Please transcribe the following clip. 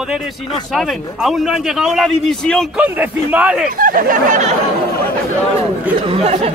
Poderes y no saben, aún no han llegado a la división con decimales.